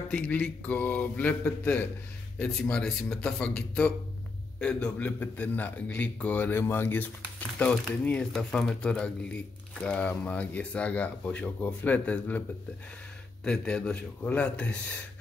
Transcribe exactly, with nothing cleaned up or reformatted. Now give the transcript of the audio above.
Κάτι γλυκό, βλέπετε, έτσι μ' αρέσει μετά φαγητό. Εδώ βλέπετε ένα γλυκό, ρε μάγκες, κοιτάω ταινίες, θα φάμε τώρα γλυκά, μάγκες, αγαπώ σοκοφλέτες, βλέπετε, τέτοια εδώ σοκολάτες.